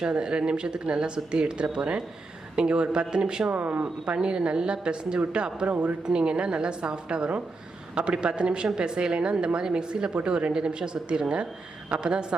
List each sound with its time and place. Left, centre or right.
0.0 s a woman's voice: right
3.5 s a woman's voice: right